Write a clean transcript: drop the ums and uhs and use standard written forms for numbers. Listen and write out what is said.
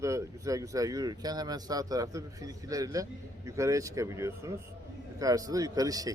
Güzel güzel yürürken hemen sağ tarafta bir füniküler ile yukarıya çıkabiliyorsunuz. Yukarısı da yukarı şehir.